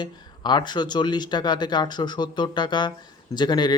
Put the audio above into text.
840 টাকা থেকে 870 টাকা, যেখানে।